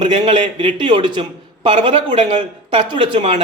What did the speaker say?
മൃഗങ്ങളെ വിരട്ടിയോടിച്ചും പർവ്വതകൂടങ്ങൾ തച്ചുടച്ചുമാണ്.